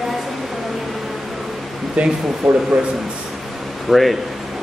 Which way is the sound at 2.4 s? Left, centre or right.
Centre.